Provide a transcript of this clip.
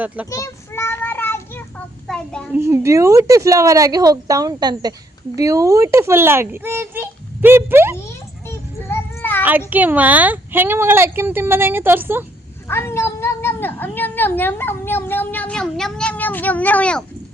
Flower ಆಗಿ ಹೋಗ್ತಾ ಇದೆ. ಬ್ಯೂಟಿ ಫ್ಲವರ್ ಆಗಿ ಹೋಗ್ತಾ ಉಂಟಂತೆ, ಬ್ಯೂಟಿಫುಲ್ ಆಗಿ. ಪಿಪಿ. ಅಕ್ಕಿಮ್ಮ ಹೆಂಗೆ ಮಗಳ? ಅಕ್ಕಿಮ್ಮ ತಿಮ್ಮದ ಹೆಂಗೆ ತೋರ್ಸು.